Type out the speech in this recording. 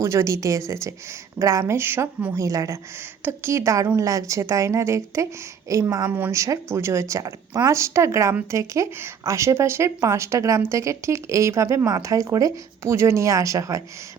পুজো দিতে এসেছে গ্রামের সব মহিলারা। তো কি দারুণ লাগছে তাই না দেখতে? এই মা মনসার পুজো হচ্ছে। আর পাঁচটা গ্রাম থেকে, আশেপাশের পাঁচটা গ্রাম থেকে ঠিক এইভাবে মাথায় করে পুজো নিয়ে আসা হয়।